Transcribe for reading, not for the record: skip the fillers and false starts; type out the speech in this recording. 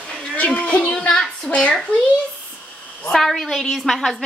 Can you not swear, please? What? Sorry, ladies, my husband.